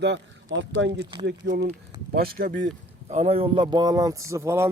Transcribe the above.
Alttan geçecek yolun başka bir ana yolla bağlantısı falan.